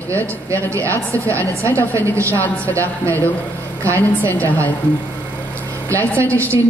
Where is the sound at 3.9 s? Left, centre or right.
Left.